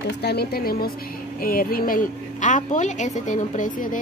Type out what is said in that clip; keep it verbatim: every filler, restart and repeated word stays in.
También tenemos eh, rímel Apple, este tiene un precio de